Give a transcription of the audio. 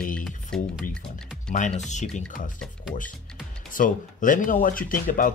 A full refund, minus shipping cost, of course. So let me know what you think about